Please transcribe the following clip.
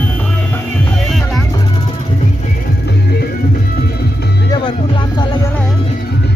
DJ भरपूर लांब चालला गेला आहे.